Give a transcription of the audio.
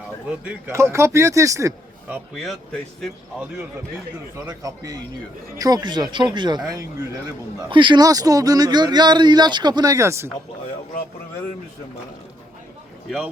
Hazır değil, Kapıya teslim. Kapıya teslim alıyorsa bir gün sonra kapıya iniyor. Çok güzel, çok güzel. En güzeli bunlar. Kuşun hasta olduğunu gör, yarın ilaç kapına gelsin. Yavru hapını verir misin bana? Yavru.